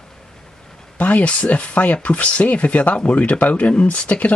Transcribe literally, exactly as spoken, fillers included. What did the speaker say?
Buy a, a fireproof safe if you're that worried about it and stick it